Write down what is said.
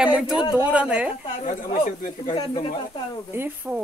É muito dura, né? Amanheceu doente por causa de tomate. E foi.